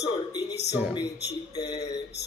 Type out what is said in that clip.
Professor, inicialmente,